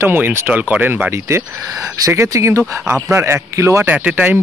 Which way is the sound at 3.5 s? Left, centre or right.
Right.